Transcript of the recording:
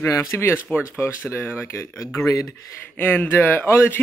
CBS Sports posted a grid, and all the